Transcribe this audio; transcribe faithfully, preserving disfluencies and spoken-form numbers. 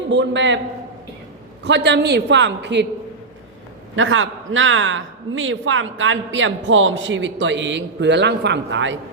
บูรณ์แบบ เขาจะมีความคิด นะครับน่ามีความการเปลี่ยนพร้อมชีวิตตัวเองเพื่อล้างความตาย。